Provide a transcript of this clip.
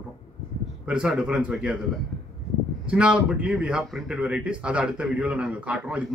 பெருசாக டிஃபரன்ஸ் வைக்கிறது இல்லை. சின்னாலம்பட்டிலையும் we have printed varieties. அதை அடுத்த வீடியோவில் நாங்கள் காட்டுறோம். இதுக்கு.